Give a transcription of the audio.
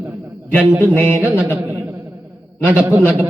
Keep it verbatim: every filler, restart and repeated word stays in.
രണ്ട് നേരെ നടപ്പ്, നടപ്പ് നടപ്പ്.